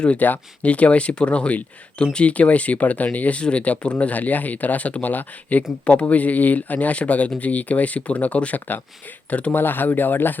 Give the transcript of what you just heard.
रित्या eKYC पूर्ण होईल. तुमची eKYC पडताळणी यशस्वीरित्या पूर्ण झाली आहे. तर असा तुम्हाला एक पॉपअप येईल आणि अशा प्रकारे तुमची eKYC पूर्ण करू शकता. तर तुम्हाला हा व्हिडिओ आवडला असेल.